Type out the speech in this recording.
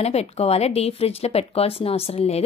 పెట్టుకోవాలి, డీప్ ఫ్రిడ్జ్లో పెట్టుకోవాల్సిన అవసరం లేదు.